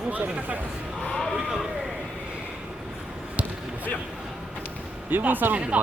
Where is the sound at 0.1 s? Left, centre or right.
Right.